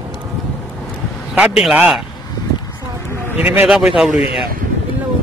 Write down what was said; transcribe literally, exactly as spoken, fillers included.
சாப்பிட்டீங்களா? இனிமே தான் போய் சாப்பிடுவீங்க.